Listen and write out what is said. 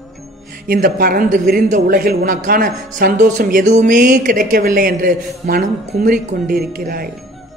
இந்த பரந்து விரிந்த உலகில் உனக்கான சந்தோஷம் எதுவுமே கிடைக்கவில்லை என்று மனம் குமுறிக் கொண்டிருக்கிறாய்.